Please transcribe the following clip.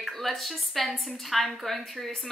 Let's just spend some time going through some